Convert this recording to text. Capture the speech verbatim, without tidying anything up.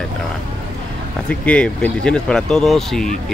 De trabajo. Así que bendiciones para todos y que